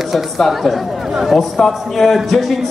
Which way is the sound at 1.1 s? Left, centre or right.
Centre.